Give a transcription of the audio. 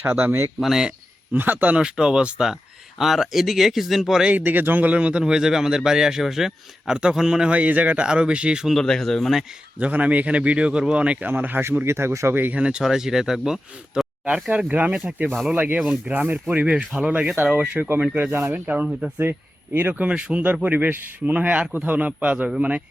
সাদা মেঘ, মানে মাথা নষ্ট অবস্থা। আর এদিকে কিছুদিন পরে এদিকে জঙ্গলের মতন হয়ে যাবে আমাদের বাড়ির আশেপাশে, আর তখন মনে হয় এই জায়গাটা আরও বেশি সুন্দর দেখা যাবে। মানে যখন আমি এখানে ভিডিও করব, অনেক আমার হাঁস মুরগি থাকবো, সব এখানে ছড়াই ছিটাই থাকবো। তো কার কার গ্রামে থাকতে ভালো লাগে এবং গ্রামের পরিবেশ ভালো লাগে তারা অবশ্যই কমেন্ট করে জানাবেন, কারণ হইতাছে এইরকমের সুন্দর পরিবেশ মনে হয় আর কোথাও না পাওয়া যাবে। মানে।